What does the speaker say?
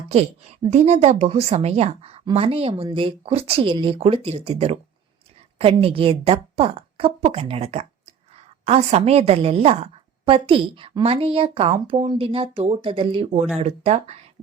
ಆಕೆ ದಿನದ ಬಹು ಸಮಯ ಮನೆಯ ಮುಂದೆ ಕುರ್ಚಿಯಲ್ಲಿ ಕುಳಿತಿರುತ್ತಿದ್ದರು. ಕಣ್ಣಿಗೆ ದಪ್ಪ ಕಪ್ಪು ಕನ್ನಡಕ. ಆ ಸಮಯದಲ್ಲೆಲ್ಲ ಪತಿ ಮನೆಯ ಕಾಂಪೌಂಡಿನ ತೋಟದಲ್ಲಿ ಓಡಾಡುತ್ತಾ.